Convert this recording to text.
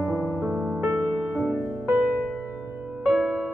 (no speech)